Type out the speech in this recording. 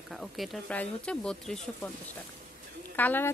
ওকে, এটার প্রাইস হচ্ছে 3250 টাকা। কালার।